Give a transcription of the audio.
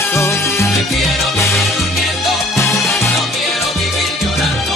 Prefiero vivir durmiendo, no quiero vivir llorando.